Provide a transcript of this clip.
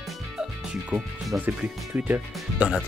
Je suis con, je n'en sais plus. Twitter. En